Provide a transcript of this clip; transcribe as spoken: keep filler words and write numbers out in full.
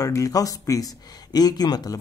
लिखा हो स्पेस, एक ही मतलब।